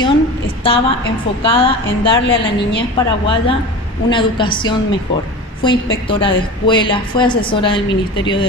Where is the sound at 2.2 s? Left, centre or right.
Left.